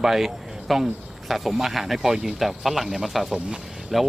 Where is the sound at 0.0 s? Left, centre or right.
Centre.